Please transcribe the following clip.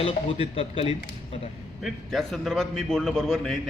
होते तत्कालीन. नाही, त्या संदर्भात मी बोलणं बरोबर नाही.